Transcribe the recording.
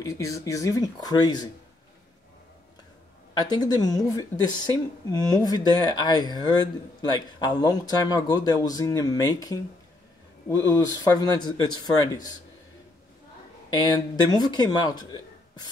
Is even crazy. I think the same movie that I heard like a long time ago that was in the making was Five Nights at Freddy's. And the movie came out.